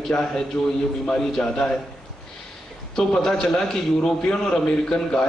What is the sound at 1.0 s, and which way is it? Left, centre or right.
Speech, centre.